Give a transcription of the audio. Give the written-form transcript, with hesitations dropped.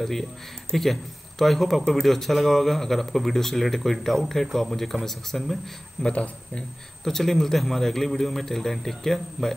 है, ठीक है। तो I hope आपको वीडियो अच्छा लगा होगा। अगर आपको वीडियो से रिलेटेड कोई डाउट है तो आप मुझे कमेंट सेक्शन में बता सकते हैं। तो चलिए मिलते हैं हमारे अगले वीडियो में। Till then take care, bye.